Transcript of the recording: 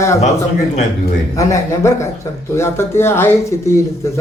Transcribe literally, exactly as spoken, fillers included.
नाव सांगितलं नाही तुम्ही वहिनी. हा, नाही नाही बरं का सांगतो आता ते आहेच ते येईल.